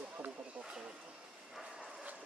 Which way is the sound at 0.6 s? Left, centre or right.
Right.